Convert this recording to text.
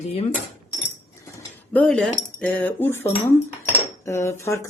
Böyle Urfa'nın farklı.